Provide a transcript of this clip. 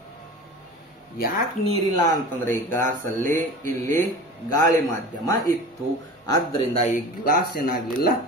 ಯಾಕೆ ನೀರಿಲ್ಲ ಅಂತಂದ್ರೆ ಈ ಗ್ಲಾಸ್ ಅಲ್ಲಿ ಇಲ್ಲಿ ಗಾಳಿ ಮಾಧ್ಯಮ ಇತ್ತು, ಆದ್ರಿಂದ ಈ ಗ್ಲಾಸ್ ಏನಾಗ್ಲಿಲ್ಲ.